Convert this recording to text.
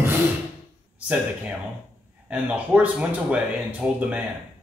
Said the camel. And the horse went away and told the man.